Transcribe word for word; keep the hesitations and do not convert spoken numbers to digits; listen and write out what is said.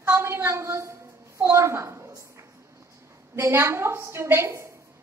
How many mangoes? Four mangoes. The number of students.